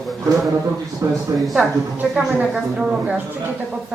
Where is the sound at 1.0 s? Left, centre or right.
Right.